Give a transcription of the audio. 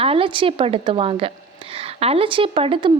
அலட்சியப்படுத்துவாங்க. அலட்சியப்படுத்தும்.